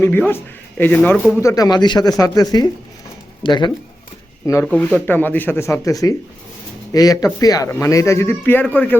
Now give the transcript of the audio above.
Viewers, এই যে নর কবুতরটা মাদির সাথে ছাড়তেছি, দেখেন নর কবুতরটা মাদির সাথে ছাড়তেছি। এই একটা পেয়ার, মানে এটা যদি পেয়ার করে কেউ।